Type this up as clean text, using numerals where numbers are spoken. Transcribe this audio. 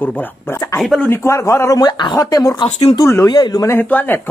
বলক বলক। আহি পালো নিকুহাৰ ঘৰ আৰু মই আহোঁতে মোৰ কষ্টিউমটো লৈ আহিলো, মানে সেইটো আনে।